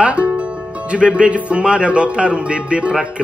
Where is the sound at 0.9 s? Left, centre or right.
Right.